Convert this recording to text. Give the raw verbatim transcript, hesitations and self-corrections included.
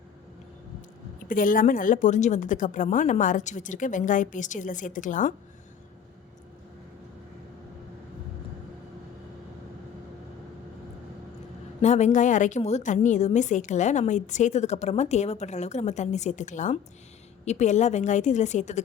இப்போ இது எல்லாமே நல்லா பொரிஞ்சு வந்ததுக்கப்புறமா நம்ம அரைச்சி வச்சுருக்க வெங்காய பேஸ்ட்டு இதில் சேர்த்துக்கலாம். நான் வெங்காயம் அரைக்கும் போது தண்ணி எதுவுமே சேர்க்கலை. நம்ம இது சேர்த்ததுக்கப்புறமா தேவைப்படுற அளவுக்கு நம்ம தண்ணி சேர்த்துக்கலாம். இப்போ எல்லா வெங்காயத்தையும் இதில் சேர்த்ததுக்கு.